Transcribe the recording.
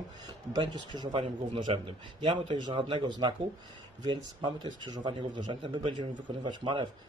będzie skrzyżowaniem równorzędnym. Nie mamy tutaj żadnego znaku, więc mamy tutaj skrzyżowanie równorzędne. My będziemy wykonywać manewr.